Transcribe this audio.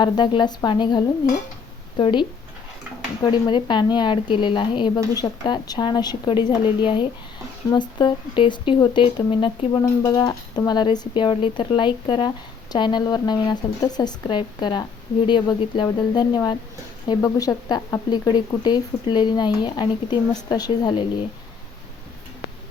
अर्धा ग्लास पाणी घालून हे कढीमध्ये पाणी ॲड केलेलं आहे. हे बघू शकता, छान अशी कढी झालेली आहे, मस्त टेस्टी होते. तुम्ही नक्की बनवून बघा. तुम्हाला रेसिपी आवडली तर लाईक करा, चॅनलवर नवीन असेल तर सबस्क्राईब करा. व्हिडिओ बघितल्याबद्दल धन्यवाद. हे बघू शकता, आपली कढी कुठेही फुटलेली नाही आहे आणि किती मस्त अशी झालेली आहे.